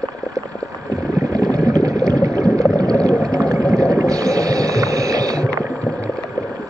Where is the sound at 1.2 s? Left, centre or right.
Right.